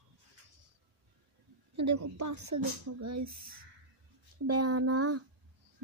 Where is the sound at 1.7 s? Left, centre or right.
Right.